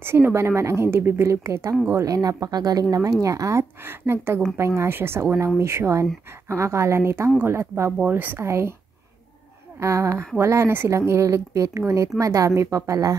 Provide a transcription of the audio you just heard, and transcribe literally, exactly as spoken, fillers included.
Sino ba naman ang hindi bibilib kay Tanggol? Eh napakagaling naman niya at nagtagumpay nga siya sa unang misyon. Ang akala ni Tanggol at Bubbles ay uh, wala na silang ililigpit, ngunit madami pa pala.